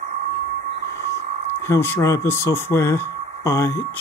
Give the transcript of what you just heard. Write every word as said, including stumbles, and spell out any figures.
Hellschreiber software by